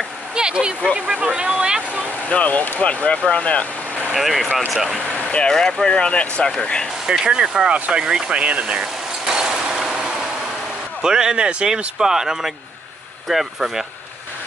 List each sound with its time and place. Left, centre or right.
0.3 s speech: centre
2.2 s speech: left
4.1 s speech: centre
5.5 s speech: centre
5.9 s speech: left
7.1 s speech: centre
8.0 s vehicle: centre
11.0 s speech: centre